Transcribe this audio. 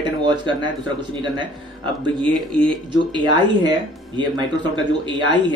And watch करना है, दूसरा कुछ नहीं करना है। अब ये जो एआई है, ये माइक्रोसॉफ्ट का जो एआई।